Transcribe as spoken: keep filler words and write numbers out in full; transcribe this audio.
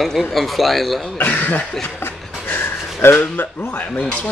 I'm, I'm flying low. Um, right, I mean,